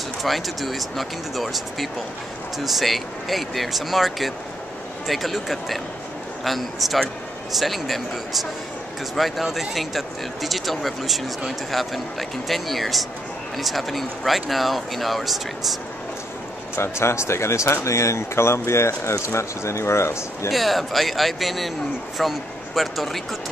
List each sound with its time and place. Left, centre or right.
0.2 s speech: centre
16.7 s speech: left
20.5 s speech: centre